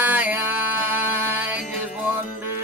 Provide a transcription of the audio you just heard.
I just wonder.